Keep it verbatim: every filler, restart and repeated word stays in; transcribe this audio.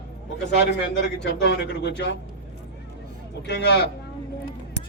ఒకసారి మీ అందరికీ చెప్దామని ఇక్కడికి వచ్చాం. ముఖ్యంగా.